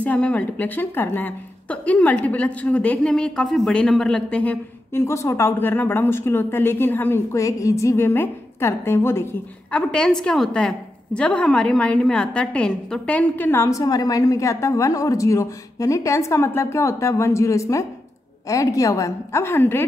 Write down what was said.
से हमें मल्टीप्लिकेशन करना है। तो इन मल्टीप्लिकेशन को देखने में ये काफ़ी बड़े नंबर लगते हैं, इनको सॉर्ट आउट करना बड़ा मुश्किल होता है, लेकिन हम इनको एक ईजी वे में करते हैं। वो देखिए, अब टेंस क्या होता है, जब हमारे माइंड में आता है 10, तो 10 के नाम से हमारे माइंड में क्या आता है 1 और 0, यानी टेंस का मतलब क्या होता है 1 0 इसमें ऐड किया हुआ है। अब 100।